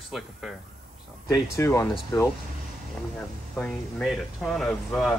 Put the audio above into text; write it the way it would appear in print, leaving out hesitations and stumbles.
Slick affair. So, day two on this build, we have made a ton of